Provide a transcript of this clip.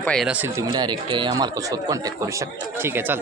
पाहिजे असेल तुम्ही डायरेक्ट या मालकासोबत कॉन्टॅक्ट करू शकता. ठीक आहे, चालतं.